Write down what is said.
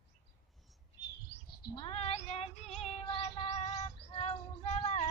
माझ्या जीवाला खाऊ गवा.